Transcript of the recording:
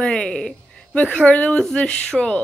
Way. Ricardo is the troll.